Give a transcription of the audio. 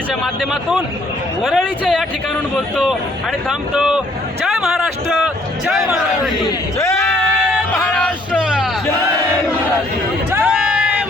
माध्यमातून वरळीच्या या ठिकाणून बोलतो आणि थांबतो. जय महाराष्ट्र, जय मराठी. जय महाराष्ट्र. जय.